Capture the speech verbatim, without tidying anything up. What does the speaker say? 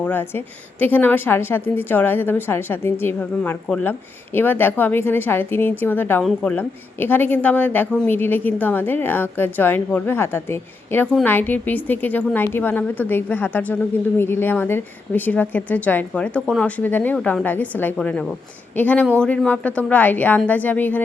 আছে। তো এখানে আমার সাড়ে সাত ইঞ্চি চড়া আছে, তো আমি সাড়ে সাত ইঞ্চি এইভাবে মার্ক করলাম। এবার দেখো আমি এখানে সাড়ে তিন ইঞ্চি মতো ডাউন করলাম। এখানে কিন্তু আমাদের দেখো মিডিলে কিন্তু আমাদের জয়েন্ট পড়বে হাতাতে। এরকম নাইটির পিস থেকে যখন নাইটি বানাবে তো দেখবে হাতার জন্য কিন্তু মিডিলে আমাদের বেশিরভাগ ক্ষেত্রে জয়েন্ট পড়ে, তো কোনো অসুবিধা নেই, ওটা আমরা আগে সেলাই করে নেব। এখানে মোহরির মাপটা তোমরা আন্দাজে আমি এখানে।